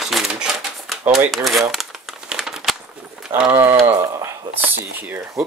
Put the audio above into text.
Huge. Oh wait, here we go. Let's see here.